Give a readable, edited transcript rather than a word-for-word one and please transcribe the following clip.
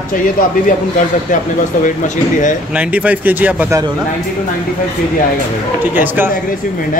चाहिए तो अभी भी अपन कर सकते हैं, अपने पास तो वेट मशीन भी है। 95 kg आप बता रहे हो ना? 90 to 95 kg आएगा वेट। ठीक है, इसका एग्रेसिव है।